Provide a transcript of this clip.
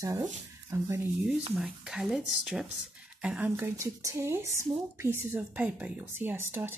So I'm going to use my colored strips and I'm going to tear small pieces of paper. You'll see I started.